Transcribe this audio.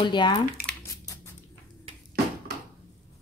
Olhar.